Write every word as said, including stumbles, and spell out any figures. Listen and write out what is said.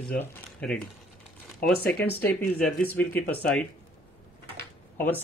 Is uh, ready. Our second step is that this will keep aside. Our